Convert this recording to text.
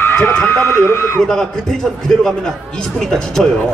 제가 장담하는데 여러분들 그러다가 그 텐션 그대로 가면 20분 있다 지쳐요.